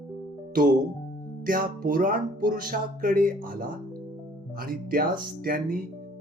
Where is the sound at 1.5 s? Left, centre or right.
Right.